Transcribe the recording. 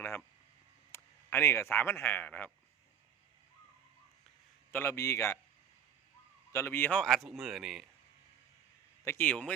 นะครับ อันนี้ก็3,500นะครับ จระบีกะ จระบีเฮาอัดทุกมื้อนี่ ตะกี้ผม